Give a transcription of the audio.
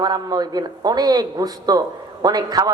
আমার আম্মা ওই দিন অনেক গুস্ত, অনেক খাবার।